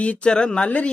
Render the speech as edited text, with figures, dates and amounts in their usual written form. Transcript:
feature നല്ല